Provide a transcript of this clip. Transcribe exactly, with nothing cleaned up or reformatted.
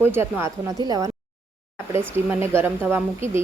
કોઈ જાતનો આથો નથી લેવાનો. આપણે સ્ટીમરને ગરમ થવા મૂકી દઈએ.